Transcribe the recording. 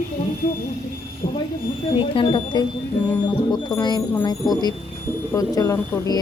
এইখানটাতে প্রথমে মনে হয় প্রদীপ প্রজ্বলন করিয়ে।